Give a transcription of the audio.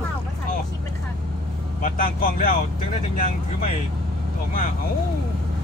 เปล่าภาษาคลิปมันค่ะ บัดตั้งกล้องแล้วจึงได้จึงยังถือไม้ออกมาเอ้า